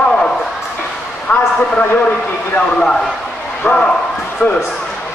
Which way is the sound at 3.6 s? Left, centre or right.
Centre.